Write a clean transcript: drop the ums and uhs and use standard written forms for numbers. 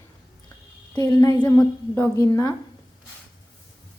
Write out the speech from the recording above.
तेल नाही जमत डॉगींना.